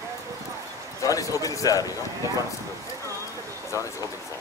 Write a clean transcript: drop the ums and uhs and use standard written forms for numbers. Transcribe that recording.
The one is open there, you know. That one is closed. The one is open there.